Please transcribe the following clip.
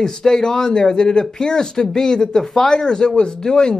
Stayed on there, that it appears to be that the fighters that was doing